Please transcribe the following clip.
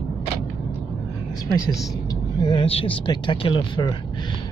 This place is it's just spectacular for